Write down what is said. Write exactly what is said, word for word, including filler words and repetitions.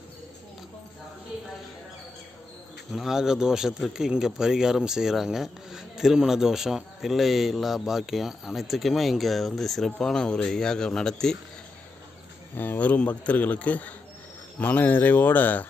நாகதோஷத்திற்கு இங்கே பரிகாரம் செய்கிறாங்க. திருமண தோஷம், பிள்ளை இல்லா பாக்கியம் அனைத்துக்குமே இங்கே வந்து சிறப்பான ஒரு யாகம் நடத்தி வரும் பக்தர்களுக்கு மன நிறைவோடு.